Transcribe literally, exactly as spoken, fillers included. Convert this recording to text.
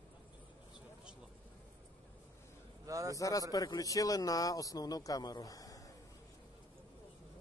Все, пішло. Ми зараз переключили на основну камеру.